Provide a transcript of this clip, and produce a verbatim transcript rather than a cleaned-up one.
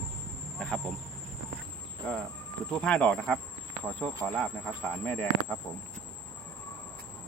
นะครับผม ก็จุดธูปห้าดอกนะครับ ขอโชคขอลาบนะครับศาลแม่แดงนะครับผม